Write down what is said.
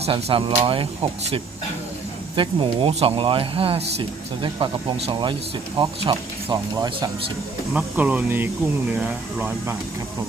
สัน360สเต็กหมู 250 สเต็กปลากระพง 220 pork chop 230 มักกะโรนีกุ้งเนื้อ 100 บาทครับผม